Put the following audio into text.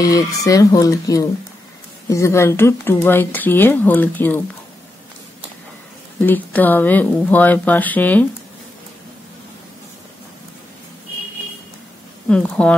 X এর whole cube is equal to 2/3 এর whole cube. লিখতে হবে উভয় পাশে ঘন।